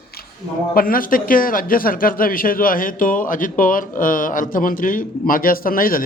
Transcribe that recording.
50% राज्य सरकारचा विषय जो आहे तो अजित पवार अर्थमंत्री मागे असतानाही झाले.